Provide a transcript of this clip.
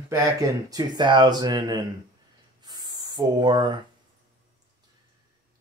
Back in 2004.